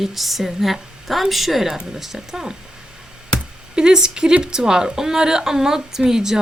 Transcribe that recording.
Geçsin. He. Tamam, şöyle arkadaşlar, tamam. Bir de script var. Onları anlatmayacağım.